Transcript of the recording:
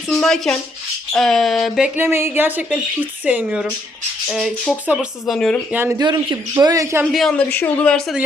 Sundayken beklemeyi gerçekten hiç sevmiyorum. Çok sabırsızlanıyorum. Yani diyorum ki böyleyken bir anda bir şey oluverse de.